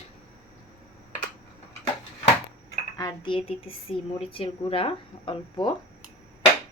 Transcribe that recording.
আর দিয়ে দিতেছি মরিচের গুঁড়া অল্প।